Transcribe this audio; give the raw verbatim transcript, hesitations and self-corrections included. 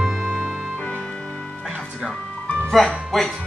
I have to go. Frank, wait!